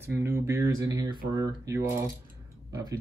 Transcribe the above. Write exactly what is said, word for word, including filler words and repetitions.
Some new beers in here for you all. Uh, if you